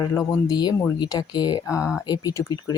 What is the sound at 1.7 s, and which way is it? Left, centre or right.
Speech, centre.